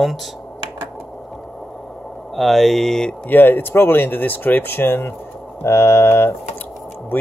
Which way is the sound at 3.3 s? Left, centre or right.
Left.